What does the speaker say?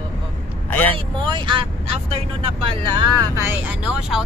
Ayan. Moy, Moy, afternoon na pala. Kay ano, shout